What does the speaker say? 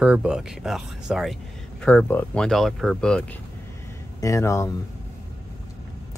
Per book. Ugh, sorry. Per book. $1 per book. And